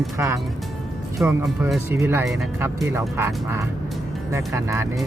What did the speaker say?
ทาง ช่วงอำเภอศรีวิไลนะครับที่เราผ่านมา และขณะนี้